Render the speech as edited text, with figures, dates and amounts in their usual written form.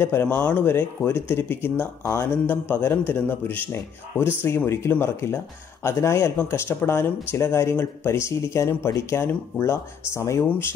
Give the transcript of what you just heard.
പരമാണു വരെ കോരിത്തെരിപ്പിക്കുന്ന ആനന്ദം പകരം തരുന്ന പുരുഷനെ ഒരു സ്ത്രീയും ഒരിക്കലും മറക്കില്ല. അതിനായി അല്പം കഷ്ടപ്പെടാനും ചില കാര്യങ്ങൾ പരിശീലിക്കാനും പഠിക്കാനും ഉള്ള സമയവും.